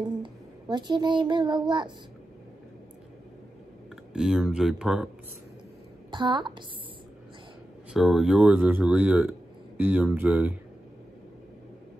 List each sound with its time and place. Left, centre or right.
0.2 s a child's voice: centre
4.1 s speech: centre
6.0 s a woman's voice: centre
7.9 s speech: centre